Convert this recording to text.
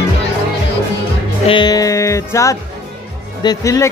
Chat, decirle.